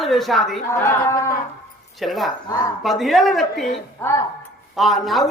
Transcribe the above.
వేషాది చెల్లెలా 10 ఏళ్ళ వ్యక్తి ఆ నాగు.